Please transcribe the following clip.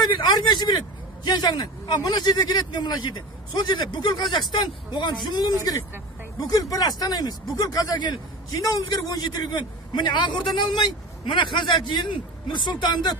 Армия жібереді жан жағынан. А мына жерде келеді, мен мына жерде. Сол жерде бүкіл Қазақстан оған жұмылуымыз керек. Бүкіл бір Астана емес, бүкіл қазақ елі жиналуымыз керек 17 регион. Міне, Ақорданы алмай, мына қазақ елін, Нұр Сұлтанды.